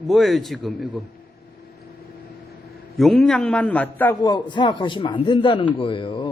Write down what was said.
뭐예요, 지금 이거? 용량만 맞다고 생각하시면 안 된다는 거예요.